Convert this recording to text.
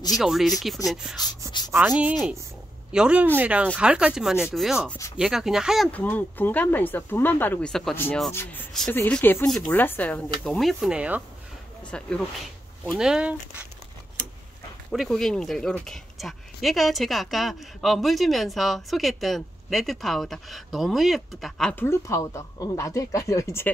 네가 원래 이렇게 이쁘네. 아니, 여름이랑 가을까지만 해도요, 얘가 그냥 하얀 분간만 있어, 분만 바르고 있었거든요. 그래서 이렇게 예쁜지 몰랐어요. 근데 너무 예쁘네요. 그래서 요렇게 오늘 우리 고객님들 요렇게. 자, 얘가 제가 아까 물 주면서 소개했던 레드 파우더 너무 예쁘다. 아, 블루 파우더. 나도 헷갈려 이제.